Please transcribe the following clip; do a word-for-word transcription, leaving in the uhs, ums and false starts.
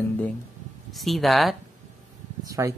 See that? Let's try.